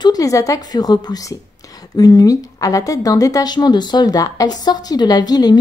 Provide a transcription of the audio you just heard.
Toutes les attaques furent repoussées. Une nuit, à la tête d'un détachement de soldats, elle sortit de la ville et mit